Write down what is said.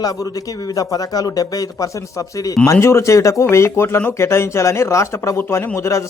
అభివృద్ధికి వివిధ పథకాలు 75% సబ్సిడీ మంజూరు చేయుటకు 1000 కోట్లను కేటాయించాలని రాష్ట్ర ప్రభుత్వాన్ని ముదిరాజు.